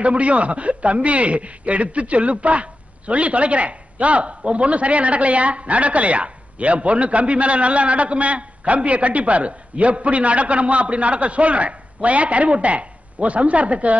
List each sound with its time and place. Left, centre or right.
0.0 s a man's voice: right